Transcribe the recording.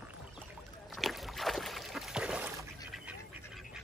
(no speech)